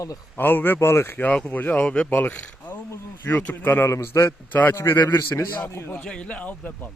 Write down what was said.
Av ve Balık. Yakup Hoca Av ve Balık. Avımızın son YouTube günü. kanalımızda takip edebilirsiniz. Yakup Hoca ile av ve balık.